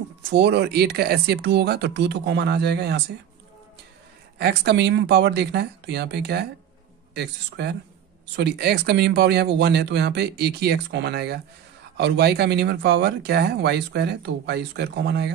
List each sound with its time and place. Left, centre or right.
0.3 s speech: right
4.4 s speech: right